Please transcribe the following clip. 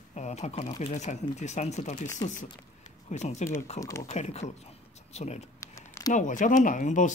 它可能会再产生第三次到第四次，会从这个口口开的口出来的。那我叫它懒人包。